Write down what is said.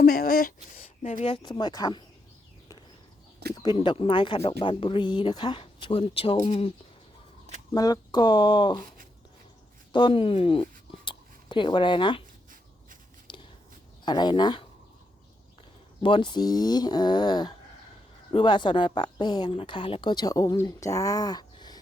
แม่เอ้ยแม่เวียสมัยคำ นี่ก็เป็นดอกไม้ค่ะ ดอกบานบุรีนะคะ ชวนชม มะละกอ ต้น เรียกว่าอะไรนะ อะไรนะ บอนสี หรือว่าสาวน้อยปะแป้งนะคะ แล้วก็ชะอมจ้า